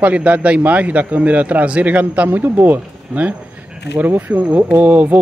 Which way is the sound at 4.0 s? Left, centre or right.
Right.